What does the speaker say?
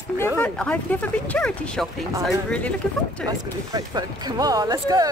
I've never been charity shopping, so really looking forward to it. That's going to be great fun. Come on, let's go.